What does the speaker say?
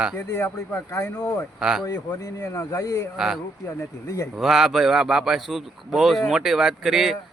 તેથી આપણી પાસે કાંઈ ન હોય તો એ હોનીની એના જઈએ અને રૂપિયા નથી લઈ આવીએ. વાહ ભાઈ વાહ, બાપાએ શું બહુ મોટી વાત કરી.